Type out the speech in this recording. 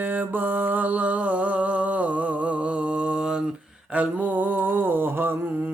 Balan El Muhammed.